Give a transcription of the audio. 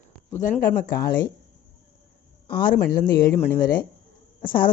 புதன்கிழமை காலை 6 மணிலேருந்து 7 மணி வரை.